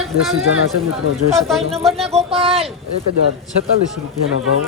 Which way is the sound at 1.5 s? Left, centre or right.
Centre.